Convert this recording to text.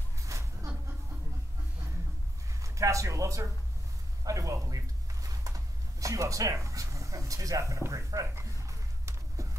Cassio loves her, I do well believe. She loves him. 'Tis hath been a great fretting.